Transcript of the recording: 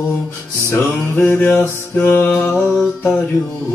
să-nvelească altariul.